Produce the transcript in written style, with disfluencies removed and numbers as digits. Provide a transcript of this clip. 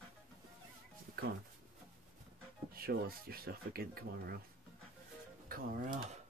Come on. Show us yourself again. Come on, Ralph. Come on, Ralph.